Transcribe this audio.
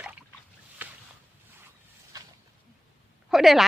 โอ้ยได้หลาย